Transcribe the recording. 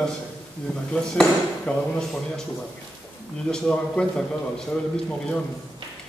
Clase, y en la clase cada uno exponía su barrio. Y ellos se daban cuenta, claro, al ser el mismo guión.